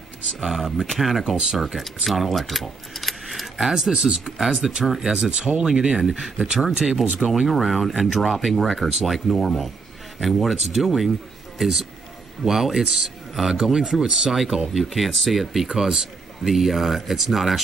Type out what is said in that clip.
mechanical circuit. It's not electrical. As it's holding it in, the turntable's going around and dropping records like normal. And what it's doing is, while it's going through its cycle, you can't see it because it's not actually.